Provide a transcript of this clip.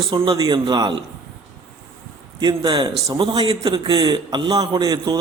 சொன்னது என்றால், இந்த சமுதாயத்திற்கு அல்லாஹுடைய தூதர்.